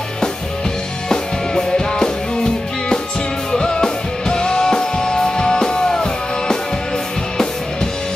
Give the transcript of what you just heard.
When I look into her eyes.